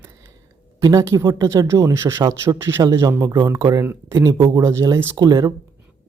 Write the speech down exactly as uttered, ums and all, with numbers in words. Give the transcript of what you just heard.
পিনাকী ভট্টাচার্য উনিশশো সাতষট্টি সালে জন্মগ্রহণ করেন। তিনি বগুড়া জেলা স্কুলের।